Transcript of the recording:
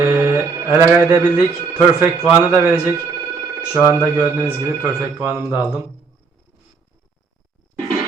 Ele edebildik. Perfect puanı da verecek. Şu anda gördüğünüz gibi perfect puanımı da aldım.